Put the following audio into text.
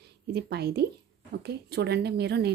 ఇది పైది. ఓకే, చూడండి మీరు. నేను.